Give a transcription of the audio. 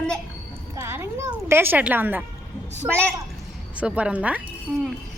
Taste ఎట్లా ఉందా? Super ఉందా?